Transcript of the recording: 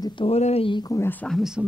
Editora e conversarmos sobre.